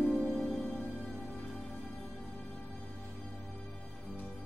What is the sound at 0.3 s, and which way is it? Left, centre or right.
Music, centre.